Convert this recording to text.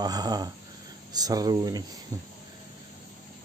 Seru ini.